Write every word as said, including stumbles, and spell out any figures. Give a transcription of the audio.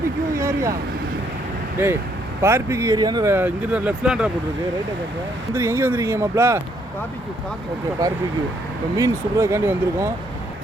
Area. டேய், barbecue ஏரியான்னு இங்கிருந்து லெஃப்ட் ஹேண்டராக போட்டிருக்கு, ரைட்டாக காட்டுறேன். வந்து எங்கே வந்துருக்கீங்க மாப்பிள? Barbecue, barbecue. Okay, barbecue. இப்போ மீன் சுடுறதுக்காண்டி வந்திருக்கோம்.